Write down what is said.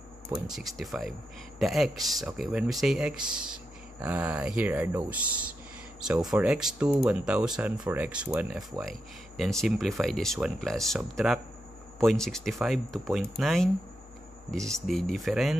0.65. The X, okay, when we say X, here are those. So for x2, 1000, for x1, Fy. Then simplify this one, class. Subtract 0.65 to 0.9. This is the difference.